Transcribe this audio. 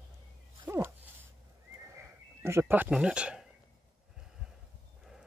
Oh, there's a pattern on it.